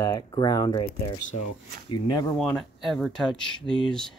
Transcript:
That ground right there. So you never want to ever touch these.